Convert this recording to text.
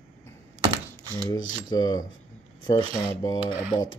This is the first one I bought. I bought the